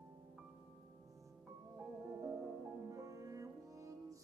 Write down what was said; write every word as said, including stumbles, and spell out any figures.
Though may one.